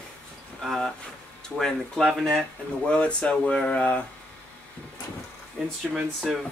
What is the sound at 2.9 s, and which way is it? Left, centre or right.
Speech, centre.